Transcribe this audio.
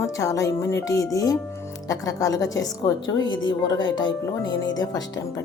చాలా ఇమ్యూనిటీ ఇది, రకరకాలుగా చేసుకోవచ్చు. ఇది ఊరగాయ టైప్లో నేను ఇదే ఫస్ట్ టైం.